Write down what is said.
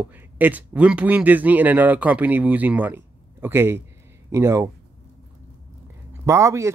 It's whimpering Disney and another company losing money. Okay, you know, Barbie is